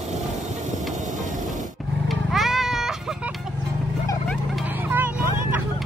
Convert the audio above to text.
Ah! Ay, lagi ka.